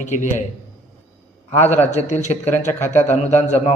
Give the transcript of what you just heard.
केली आहे. आज राज्यातील शेतकऱ्यांच्या खात्यात अनुदान जमा.